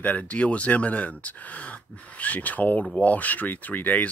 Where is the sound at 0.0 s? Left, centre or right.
Left.